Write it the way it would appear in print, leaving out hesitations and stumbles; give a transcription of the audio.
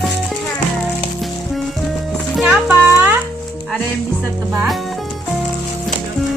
Isinya apa? Ada yang bisa tebak?